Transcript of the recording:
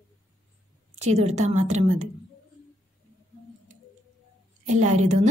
ചെയ്ത് കൊടുത്താൽ മാത്രം മതി. എല്ലാവരും ഇതൊന്ന്